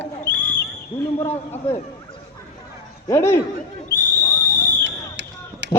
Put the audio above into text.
2 নম্বর আছে। রেডি।